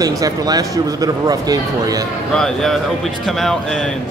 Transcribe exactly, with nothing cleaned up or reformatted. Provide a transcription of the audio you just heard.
Things after last year was a bit of a rough game for you. Right, yeah, I hope we just come out and